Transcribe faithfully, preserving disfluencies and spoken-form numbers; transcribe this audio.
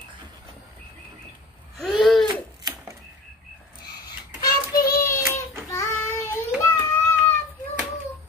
Happy I love you.